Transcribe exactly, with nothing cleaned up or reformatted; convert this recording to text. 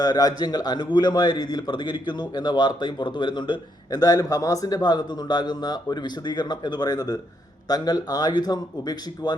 രാജ്യങ്ങൾ അനുകൂലമായ രീതിയിൽ പ്രതികരിക്കുന്നു എന്ന വാർത്തയും പുറത്തു വരുന്നുണ്ട്. എന്തായാലും ഹമാസിന്റെ ഭാഗത്തു നിന്നുണ്ടാകുന്ന ഒരു വിശദീകരണം എന്ന് പറയുന്നത് തങ്ങൾ ആയുധം ഉപേക്ഷിക്കുവാൻ.